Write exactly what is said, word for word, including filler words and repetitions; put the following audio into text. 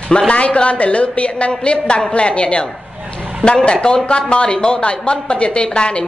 ម្ដាយគ្រាន់តែលើពាក្យនឹងភ្លាមដឹងផ្លែតញាតិញោម ដឹងតែកូនគាត់បរិបូរដោយបុណ្យ ពិតជាទេវតា។